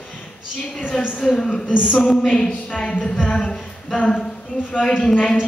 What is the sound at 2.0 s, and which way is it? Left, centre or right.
Speech, centre.